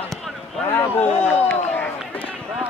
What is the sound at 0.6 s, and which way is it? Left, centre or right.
Speech, left.